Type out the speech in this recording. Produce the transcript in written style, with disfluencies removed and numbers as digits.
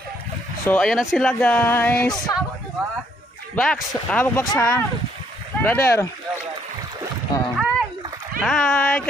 So ayan na sila, guys. Box, hawak box ha. Brother. Oo. Hi.